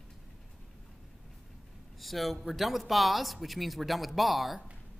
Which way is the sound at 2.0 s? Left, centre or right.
Centre.